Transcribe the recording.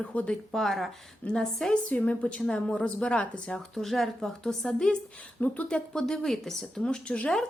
Приходить пара на сесію, ми починаємо розбиратися, хто жертва, хто садист. Ну тут як подивитися, тому що жертва.